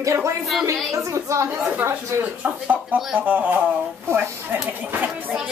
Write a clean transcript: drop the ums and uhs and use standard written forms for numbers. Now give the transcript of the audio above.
Get away from me because he was on his crutches. Oh, poor thing.